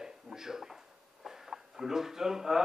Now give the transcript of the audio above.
Nu kör vi. Produkten är